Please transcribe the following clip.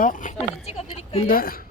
근데.